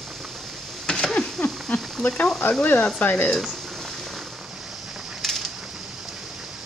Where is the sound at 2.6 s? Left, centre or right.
Left.